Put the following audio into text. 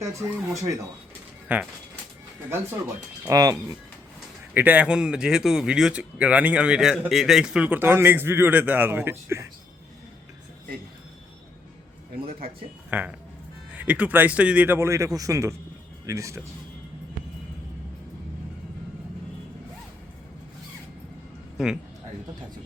আছে মশারি দেওয়া। হ্যাঁ। গার্লস আর বয়? এটা এখন যেহেতু ভিডিও রানিং, আমি এটা এক্সপ্লোর করতে পারবো, নেক্সট ভিডিওটাতে আসবে। এই যে এর মধ্যে থাকছে। হ্যাঁ, একটু প্রাইসটা যদি এটা বলো, এটা খুব সুন্দর জিনিসটা। আর এটা থাকছে।